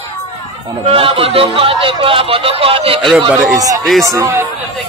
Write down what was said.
On a market day, everybody is busy.